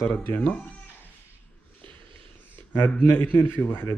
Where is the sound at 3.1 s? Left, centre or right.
Left.